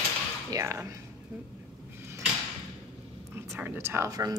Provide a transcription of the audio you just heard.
Yeah, it's hard to tell from